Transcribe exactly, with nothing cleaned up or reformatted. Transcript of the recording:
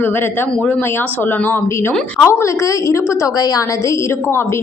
விவரத்தை முழுமையாக சொல்லணும் அப்படின்னும் அவங்களுக்கு இருப்பு தொகையானது இருக்கும் அப்படின்னு.